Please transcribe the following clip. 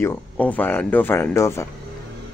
Over and over and over.